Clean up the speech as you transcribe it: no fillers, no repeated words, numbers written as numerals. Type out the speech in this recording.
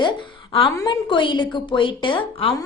அம்மன் கோயிலுக்கு போயிட்டு.